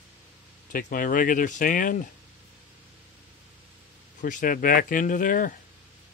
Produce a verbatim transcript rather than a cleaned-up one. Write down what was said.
Take my regular sand, push that back into there.